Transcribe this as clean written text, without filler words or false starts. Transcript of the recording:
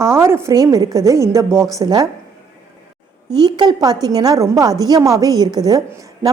6 frame இருக்குது இந்த பாக்ஸில். ஈக்கள் பார்த்திங்கன்னா ரொம்ப அதிகமாகவே இருக்குது.